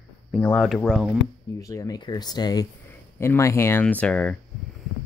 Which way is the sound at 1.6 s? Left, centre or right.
Centre.